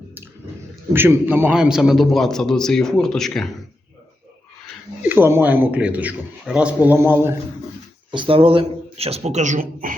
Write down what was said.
В общем, намагаємося ми добратися до цієї форточки і ламаємо клеточку. Раз поламали, поставили, зараз покажу.